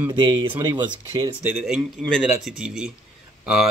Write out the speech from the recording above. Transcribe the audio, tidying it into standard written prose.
Somebody was created, so they invented that TV.